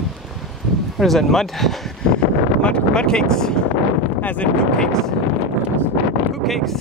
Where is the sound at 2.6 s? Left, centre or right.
Centre.